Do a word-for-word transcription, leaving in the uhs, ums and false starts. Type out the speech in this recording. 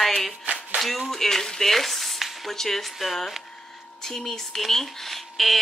I do is this, which is the Teami Skinny, and